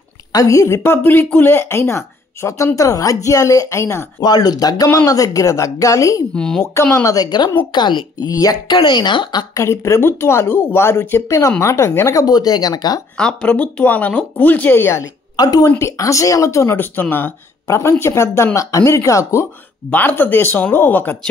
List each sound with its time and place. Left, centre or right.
0.3 s speech: left
4.2 s speech: left
6.3 s speech: centre
6.6 s speech: left
7.2 s speech: left
8.3 s speech: left
8.7 s speech: left
9.5 s speech: left
13.2 s speech: centre; by 15.0 s left
15.3 s a woman's voice: left
15.8 s speech: left
17.6 s speech: left
19.9 s speech: left